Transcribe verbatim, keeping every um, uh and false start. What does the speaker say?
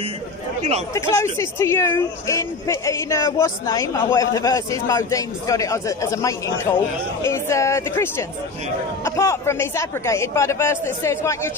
You know, The closest to you in in uh, what's name, or whatever the verse is, Modine's got it as a, as a mating call, is uh, the Christians. Apart from it's abrogated by the verse that says, won't your